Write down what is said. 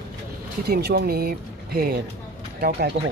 ที่ทีมช่วงนี้เพจก้าวไกลโกหก